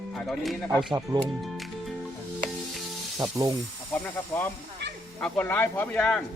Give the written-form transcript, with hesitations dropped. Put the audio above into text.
ตอนนี้นะครับ เอาสับลง สับลง พร้อมนะครับพร้อม เอาคนร้ายพร้อมยัง